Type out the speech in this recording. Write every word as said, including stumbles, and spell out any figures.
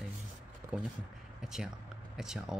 Đây cô nhắc này, extra extra.